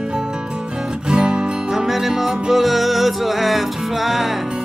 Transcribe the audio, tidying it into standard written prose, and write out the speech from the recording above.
How many more bullets will have to fly?